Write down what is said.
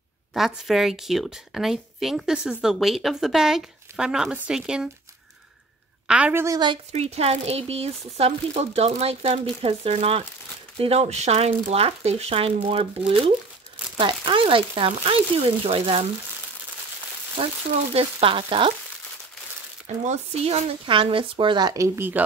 That's very cute. And I think this is the weight of the bag, if I'm not mistaken. I really like 310 ABs. Some people don't like them because they don't shine black. They shine more blue. But I like them. I do enjoy them. Let's roll this back up. And we'll see on the canvas where that AB goes.